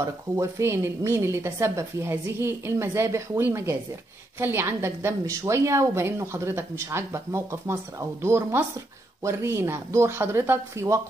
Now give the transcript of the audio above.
هو فين مين اللي تسبب في هذه المذابح والمجازر؟ خلي عندك دم شوية، وبأنه حضرتك مش عاجبك موقف مصر أو دور مصر، ورينا دور حضرتك في وقف.